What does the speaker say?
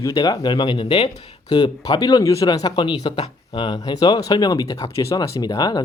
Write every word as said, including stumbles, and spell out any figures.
유대가 멸망했는데 그 바빌론 유수라는 사건이 있었다. 아, 해서 설명은 밑에 각주에 써놨습니다.